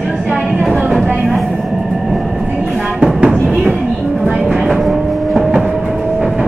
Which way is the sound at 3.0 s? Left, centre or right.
Centre.